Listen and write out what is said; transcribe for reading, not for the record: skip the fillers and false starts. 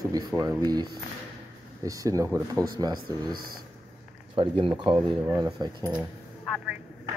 Before I leave. They should know who the postmaster is. Try to give them a call later on if I can.